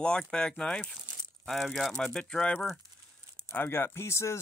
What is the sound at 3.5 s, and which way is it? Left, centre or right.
Speech, left.